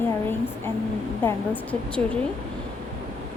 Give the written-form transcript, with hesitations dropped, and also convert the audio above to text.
Earrings and bangles type churi.